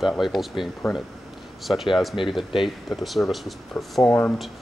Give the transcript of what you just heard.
That label is being printed, such as maybe the date that the service was performed,